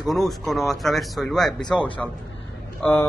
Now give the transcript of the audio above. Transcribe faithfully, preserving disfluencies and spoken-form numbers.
Conoscono attraverso il web, i social. Uh,